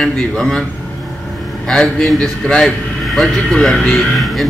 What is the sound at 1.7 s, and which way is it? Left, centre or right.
A man's voice, centre.